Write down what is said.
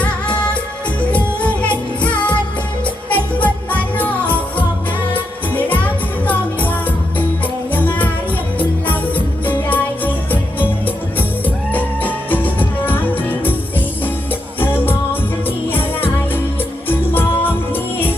หรือเห็นฉันเป็นคนบ้านนอกขอกนาไม่รักก็ไม่ว่า แต่อย่ามาเรียกคุณลำใหญ่ ถามจริงๆ เธอมองฉันที่อะไร มองที่